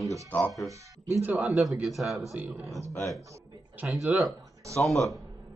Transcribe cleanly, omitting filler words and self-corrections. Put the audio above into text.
Of Stalkers. Me too. I never get tired of seeing it. That's facts. Change it up. Soma.